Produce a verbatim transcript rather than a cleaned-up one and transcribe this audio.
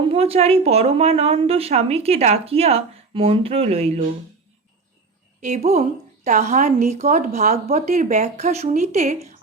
ব্রহ্মচারী পরমানন্দ স্বামীকে ডাকিয়া মন্ত্র লইল এবং তাহার নিকট ভাগবতের ব্যাখ্যা শুনিতে।